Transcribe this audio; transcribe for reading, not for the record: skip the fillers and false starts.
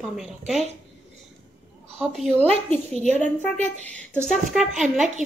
Pamer, okay? Hope you like this video. Don't forget to subscribe and like.